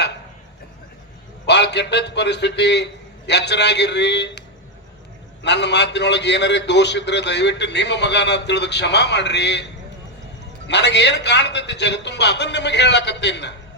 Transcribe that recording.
ಬಾಳ ಕೆಟ್ಟೈತಿ ಪರಿಸ್ಥಿತಿ, ಎಚ್ಚರಾಗಿರ್ರಿ. ನನ್ನ ಮಾತಿನೊಳಗೆ ಏನಾರೇ ದೋಷ ಇದ್ರೆ ದಯವಿಟ್ಟು ನಿಮ್ಮ ಮಗನ ತಿಳಿದು ಕ್ಷಮಾ ಮಾಡ್ರಿ. ನನಗೇನ್ ಕಾಣ್ತೈತಿ ಜಗತ್ತುಂಬ ಅದನ್ನ ನಿಮಗೆ ಹೇಳಕತ್ತೇನ್.